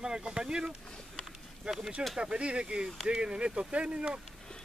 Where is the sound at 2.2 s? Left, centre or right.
Right.